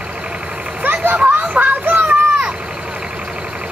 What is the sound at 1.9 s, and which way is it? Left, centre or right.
Children playing, right.